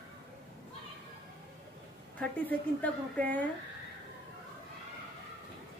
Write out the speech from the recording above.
30 second तक रुकें।